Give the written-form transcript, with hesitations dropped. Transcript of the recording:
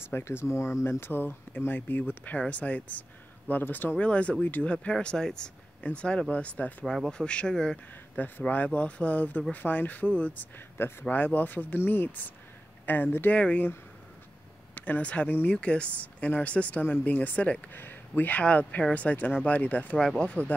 Aspect is more mental. It might be with parasites. A lot of us don't realize that we do have parasites inside of us that thrive off of sugar, that thrive off of the refined foods, that thrive off of the meats and the dairy, and us having mucus in our system and being acidic. We have parasites in our body that thrive off of that.